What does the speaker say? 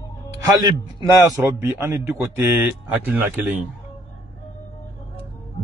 Hali n'a y'a sɔrɔ bi an ni Diko tɛ hakilina kelen ye.